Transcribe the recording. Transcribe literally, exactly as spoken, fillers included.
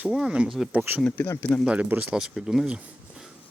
Ми туди поки що не підемо, підемо далі Бориславською донизу.